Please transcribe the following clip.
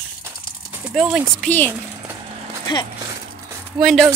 The building's peeing. Windows.